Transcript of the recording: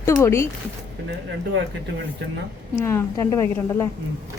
പുട്ടുപൊടി. പിന്നെ 2 പാക്കറ്റ് വെളിച്ചെണ്ണ. ആ, 2 പാക്കറ്റ് ഉണ്ടല്ലേ?